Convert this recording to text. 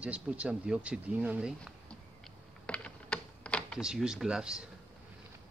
Just put some dioxidine on there. Just use gloves.